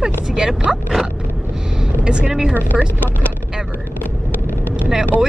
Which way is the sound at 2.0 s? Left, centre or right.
Right.